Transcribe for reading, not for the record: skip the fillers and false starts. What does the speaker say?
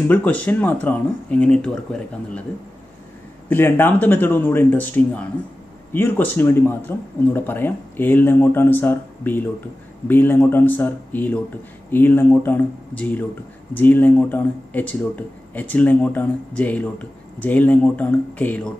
Simple question മാത്രമാണ് എങ്ങനെ network വരയ്ക്കാന്നുള്ളത്. ഇതിൽ രണ്ടാമത്തെ മെത്തേഡ് ഒന്നുകൂടെ ഇൻട്രസ്റ്റിംഗ് ആണ്. ഈ ഒരു ക്വസ്റ്റിന് വേണ്ടി മാത്രം ഒന്നുകൂടെ പറയാം. എയിൽ നിന്ന് എങ്ങോട്ടാണ് സാർ? ബിയിലോട്ട്. ബിയിൽ നിന്ന് എങ്ങോട്ടാണ് സാർ? ഇയിലോട്ട്. ഇയിൽ നിന്ന് എങ്ങോട്ടാണ്? ജിയിലോട്ട്. ജിയിൽ നിന്ന് എങ്ങോട്ടാണ്? എച്ചിലോട്ട്. എച്ചിൽ നിന്ന് എങ്ങോട്ടാണ്? ജയിലോട്ട്. ജയിൽ നിന്ന് എങ്ങോട്ടാണ്? കെയിലോട്ട്.